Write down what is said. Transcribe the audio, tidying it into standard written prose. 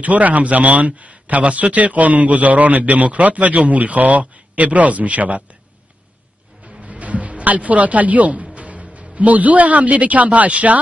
طور همزمان توسط قانونگذاران دموکرات و جمهوریخواه ابراز می شود. الفرات الیوم، موضوع حمله به کمپ اشرف.